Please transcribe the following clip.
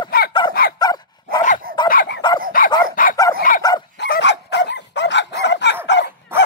(no speech)